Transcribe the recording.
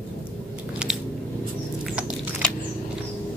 (no speech)